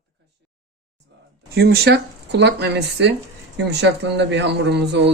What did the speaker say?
Yumuşak kulak memesi yumuşaklığında bir hamurumuz oldu.